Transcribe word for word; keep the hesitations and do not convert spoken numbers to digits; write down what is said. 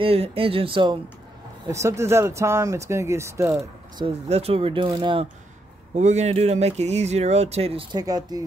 engine, so if something's out of time, it's gonna get stuck. So that's what we're doing now. What we're gonna do to make it easier to rotate is take out these.